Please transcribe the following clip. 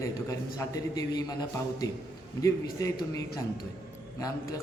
येतो, कारण सातेरी देवी मला पावते. म्हणजे विषय तो मी एक सांगतोय. मग आमचं.